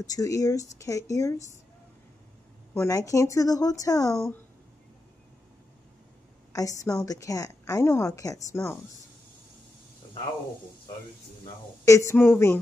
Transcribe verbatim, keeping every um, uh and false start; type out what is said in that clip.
Two ears, cat ears. When I came to the hotel, I smelled the cat. I know how a cat smells. It's an owl. It's obviously an owl. It's moving.